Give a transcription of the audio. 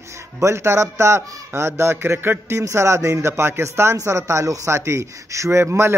بل طرف ته د کرکټ ټیم سره د پاکستان سره تعلق ساتي شعیب ملک.